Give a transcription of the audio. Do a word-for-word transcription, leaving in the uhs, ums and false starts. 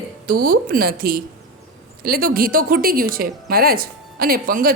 તૂપ નથી. એટલે તો ઘી તો ખૂટી ગયું છે મહારાજ, અને પંગત.